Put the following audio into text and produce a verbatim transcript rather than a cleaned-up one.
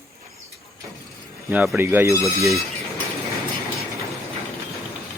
આપણી ગાયો બધી.